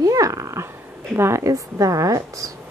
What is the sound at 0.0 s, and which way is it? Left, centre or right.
Dog, right.